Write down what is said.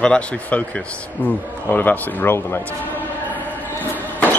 If I'd actually focused, I would have absolutely rolled on that.